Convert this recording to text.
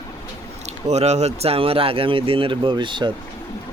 ওরা হচ্ছে আমার আগামী দিনের ভবিষ্যৎ।